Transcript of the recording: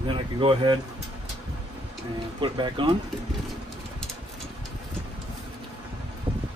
Then I can go ahead and put it back on.